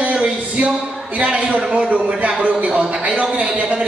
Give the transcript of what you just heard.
Icio irarehirwo nĩ mũndũ ũmwe ndĩrakorwo ũkĩhota kairokire hĩndĩ.